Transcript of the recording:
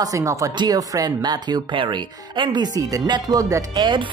Passing of our dear friend Matthew Perry. NBC, the network that aired